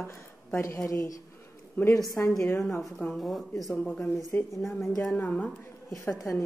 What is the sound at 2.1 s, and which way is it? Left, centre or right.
Speech, left.